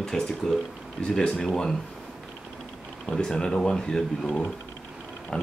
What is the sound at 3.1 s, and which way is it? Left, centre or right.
Speech, centre.